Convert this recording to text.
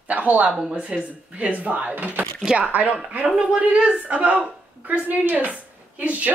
That whole album was his vibe. Yeah, I don't know what it is about Chris Nunez. He's just